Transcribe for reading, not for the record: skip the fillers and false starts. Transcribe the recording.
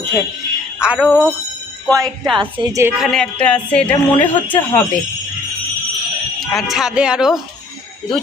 আরও কয়েকটা আছে, যে এখানে একটা আছে, এটা মনে হচ্ছে হবে। আর ছাদে আরও দু।